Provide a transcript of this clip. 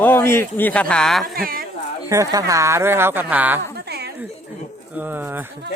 อ้มีคาถา คาถาด้วยครับคาถา เออ